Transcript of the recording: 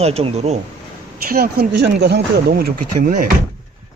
할 정도로 차량 컨디션과 상태가 너무 좋기 때문에.